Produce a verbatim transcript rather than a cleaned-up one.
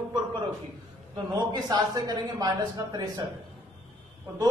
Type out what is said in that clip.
ऊपर ऊपर होगी, तो नौ के सात से करेंगे माइनस का तिरसठ और दो।